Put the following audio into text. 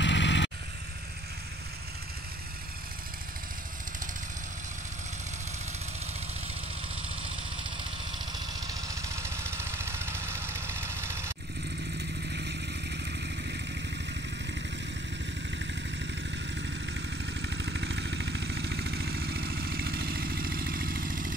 (no speech)